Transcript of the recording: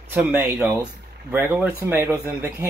Tomatoes, regular tomatoes in the can.